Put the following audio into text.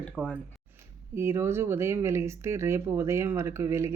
పెట్టుకోవాలి. ఈరోజు ఉదయం వెలిగిస్తే రేపు ఉదయం వరకు.